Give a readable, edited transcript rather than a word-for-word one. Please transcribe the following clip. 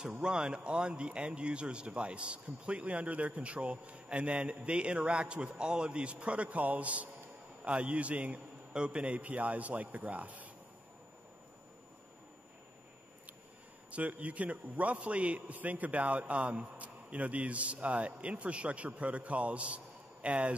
To run on the end user's device, completely under their control, and then they interact with all of these protocols using open APIs like the Graph. So you can roughly think about these infrastructure protocols as